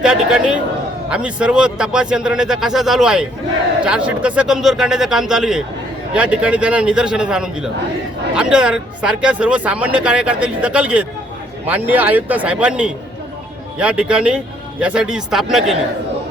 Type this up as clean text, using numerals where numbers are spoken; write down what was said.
त्या ठिकाणी आम्ही सर्व तपास यंत्रणेचा कसा चालू आहे, चार्जशीट कसं कमजोर करण्याचं काम चालू आहे, या ठिकाणी त्यांना निदर्शनास आणून दिलं. आमच्या सारख्या सर्वसामान्य कार्यकर्त्यांची दखल घेत माननीय आयुक्त साहेबांनी या ठिकाणी यासाठी स्थापना केली.